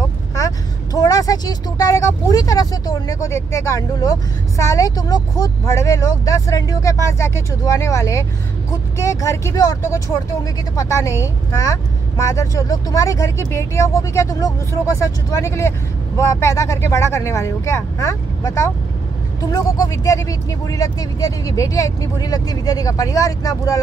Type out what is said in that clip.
हाँ, थोड़ा सा चीज टूटा रहेगा पूरी तरह से तोड़ने को देखते हैं गांडू लोग। साले तुम लोग खुद भड़वे लोग 10 रंडियों के पास जाके चुदवाने वाले, खुद के घर की भी औरतों को छोड़ते होंगे कि तो पता नहीं। हाँ मादर चोद लोग, तुम्हारे घर की बेटियों को भी क्या तुम लोग दूसरों को साथ चुदवाने के लिए पैदा करके बड़ा करने वाले हो क्या? हाँ बताओ, तुम लोगों को विद्या देवी इतनी बुरी लगती है, विद्या देवी की बेटियां इतनी बुरी लगती है, विद्या देवी का परिवार इतना बुरा।